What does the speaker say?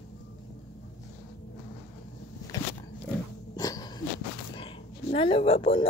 None of rubble.